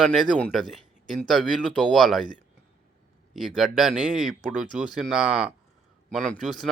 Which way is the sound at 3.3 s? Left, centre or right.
Centre.